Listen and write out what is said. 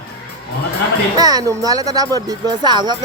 ของรัตนบัณฑิต แม่หนุ่มน้อยรัตนบัณฑิตเบอร์3ครับ